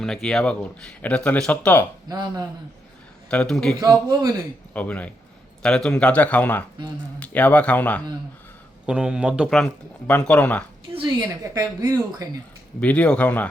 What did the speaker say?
নাকি ইয়াবাখোর, এটা তাহলে সত্য? না না না। তাহলে তুমি কি সব অভিনয়। অভিনয়। তাহলে তুমি গাঁজা খাও না? না না। ইয়াবা খাও না? না না। কোনো মদ্যপান পান করো না? কিছুই খাই না, একটা বিড়িও খাই না। বিড়িও খাও না?